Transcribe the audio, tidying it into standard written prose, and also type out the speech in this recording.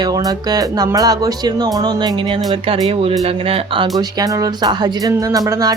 ഓണമൊക്കെ നമ്മൾ ആഘോഷിച്ചിരുന്ന ഓണമൊന്നും എങ്ങനെയാണെന്ന് ഇവർക്ക് അറിയ പോലുമില്ല. അങ്ങനെ ആഘോഷിക്കാനുള്ളൊരു സാഹചര്യം ഇന്ന് നമ്മുടെ നാട്ടിൽ.